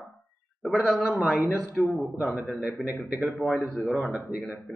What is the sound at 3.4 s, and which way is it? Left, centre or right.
Speech, centre.